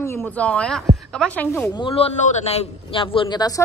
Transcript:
Nghìn một giò á. Các bác tranh thủ mua luôn lô đợt này nhà vườn người ta xuất.